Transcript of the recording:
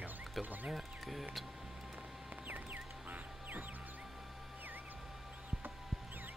Build on that. Good.